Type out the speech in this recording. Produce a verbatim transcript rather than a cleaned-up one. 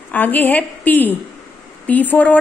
आगे है P, P for.